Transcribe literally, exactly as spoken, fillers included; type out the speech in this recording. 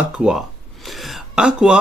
À quoi؟ À quoi.